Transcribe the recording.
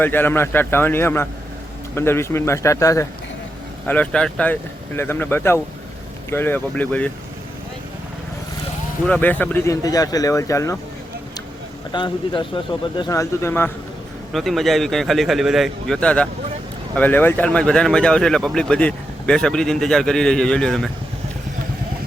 ચાલ હમણાં સ્ટાર્ટ થવાની છે, હમણાં 15-20 મિનિટમાં સ્ટાર્ટ થશે. હાલો, સ્ટાર્ટ થાય એટલે તમને બતાવું. જોઈ લો, પબ્લિક બધી પૂરા બેસબરીથી ઇંતજાર છે લેવલ 4નો. અટાણા સુધી તો અશ્વ પ્રદર્શન હાલતું હતું, એમાં નહોતી મજા આવી કંઈ, ખાલી ખાલી બધા જોતા હતા. હવે લેવલ 4માં જ બધાને મજા આવશે, એટલે પબ્લિક બધી બેસબરીથી ઇંતજાર કરી રહી છે. જોઈ લો તમે.